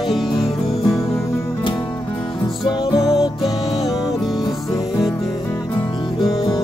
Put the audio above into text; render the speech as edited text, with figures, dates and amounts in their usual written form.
いる。その手を見せてみろ。